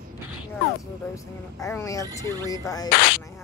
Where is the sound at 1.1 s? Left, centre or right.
Centre.